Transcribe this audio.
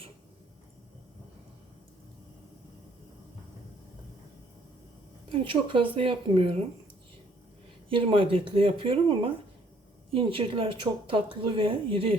Ben çok fazla yapmıyorum. 20 adetle yapıyorum ama incirler çok tatlı ve iri.